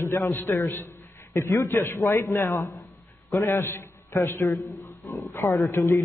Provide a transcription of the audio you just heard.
And downstairs, if you just right now, I'm going to ask Pastor Carter to lead.